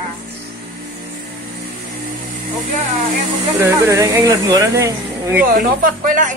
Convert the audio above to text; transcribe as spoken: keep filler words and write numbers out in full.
Không biết, em không biết. Cứ để, cứ để anh, anh lật ngửa ra đây. Ngửa nó bật quay lại.